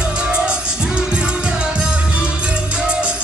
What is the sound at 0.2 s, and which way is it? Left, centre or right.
Music, centre.